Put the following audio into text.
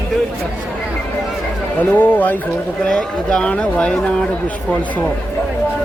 Hello hi സുഹൃത്തുക്കളെ, ഇതാണ് വയനാട് പുഷ്പോത്സവം.